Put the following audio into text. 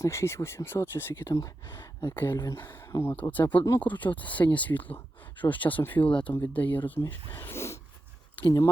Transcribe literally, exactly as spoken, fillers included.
шість тисяч вісімсот чи скільки там е, Кельвін. От, оце, ну, коротше, оце синє світло, що з часом фіолетом віддає, розумієш? І нема.